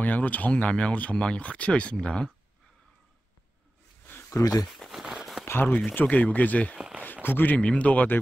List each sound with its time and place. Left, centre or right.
0.0 s speech: left
4.3 s speech: left
4.6 s speech: centre
5.4 s a sound: left
6.0 s speech: left
7.5 s speech: left